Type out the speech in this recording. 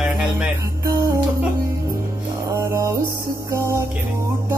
Helmet. Kidding.